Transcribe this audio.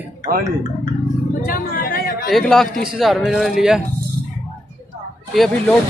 हाँ जी। 1,30,000 में इन्होंने लिया है। ये अभी लोड।